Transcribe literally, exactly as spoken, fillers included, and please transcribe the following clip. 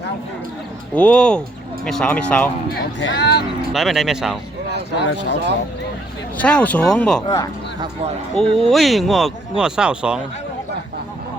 โอ้แม่สาวแม่สาว ของแท้ หลายไปไหนแม่สาว คนละสองสอง เศร้าสองบ่ เออครับว่า โอ้ยงัวงัวเศร้าสอง